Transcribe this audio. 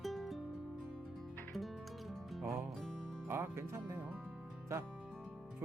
아, 괜찮네요. 자.